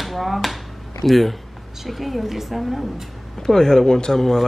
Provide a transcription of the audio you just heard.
Raw. Yeah. Chicken, you'll get salmonella. I probably had it one time in my life.